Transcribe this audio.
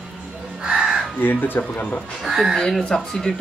ఏంటో చెప్పగలరా? అంటే నేను సబ్సిడీ.